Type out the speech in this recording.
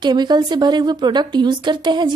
Chemical से भरे हुए प्रोडक्ट यूज करते हैं।